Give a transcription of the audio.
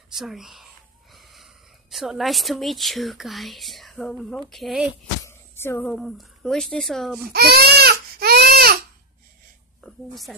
Sorry. So nice to meet you guys. Okay. So, where's this, who's that?